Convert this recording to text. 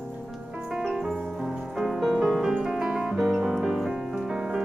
(no speech)